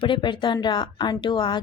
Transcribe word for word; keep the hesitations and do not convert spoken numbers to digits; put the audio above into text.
ఇప్పుడే పెడతాన్రా అంటూ ఆగి.